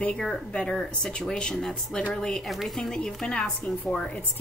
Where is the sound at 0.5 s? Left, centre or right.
Centre.